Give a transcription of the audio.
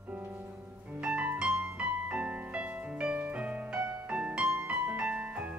(no speech)